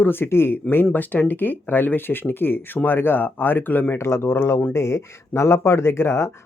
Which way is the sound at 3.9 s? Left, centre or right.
Left.